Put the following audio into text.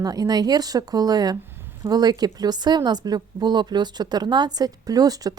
І найгірше, коли великі плюси, у нас було плюс 14, плюс 14.